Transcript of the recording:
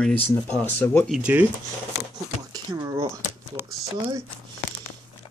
This in the past. So what you do, I put my camera right like so.